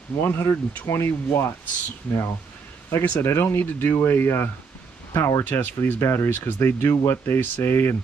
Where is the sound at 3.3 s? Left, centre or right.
Left.